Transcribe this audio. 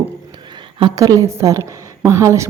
అక్కర్లేదు సార్, మహాలక్ష్మి.